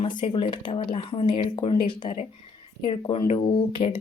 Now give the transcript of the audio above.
ಸಮಸ್ಯೆಗಳು ಇರ್ತಾವಲ್ಲ, ಅವನ್ನ ಹೇಳ್ಕೊಂಡಿರ್ತಾರೆ. ಹೇಳ್ಕೊಂಡು ಹೂವು.